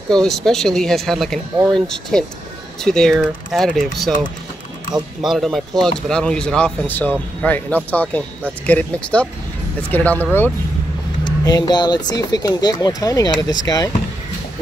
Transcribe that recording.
Especially has had like an orange tint to their additive, so I'll monitor my plugs, but I don't use it often. So all right, enough talking. Let's get it mixed up. Let's get it on the road, and let's see if we can get more timing out of this guy.